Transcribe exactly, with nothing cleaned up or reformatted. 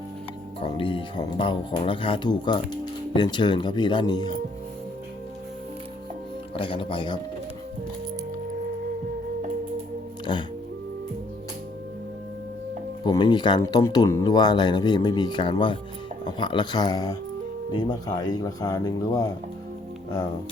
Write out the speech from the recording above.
ของดีของเบาของราคาถูกก็เรียนเชิญครับพี่ด้านนี้ครับ รายการต่อไปครับ อ่ะ ผมไม่มีการต้มตุ๋นหรือว่าอะไรนะพี่ไม่มีการว่าเอาพระราคา นี้มาขายอีกราคาหนึ่งหรือว่า เอ่อ